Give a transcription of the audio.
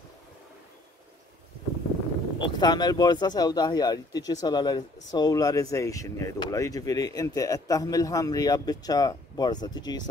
U tagħmel borża sewda aħjar, tiġi solarization jgħidula, jiġifieri inti qed taħmel ħamrija biċċa borża, tiġi.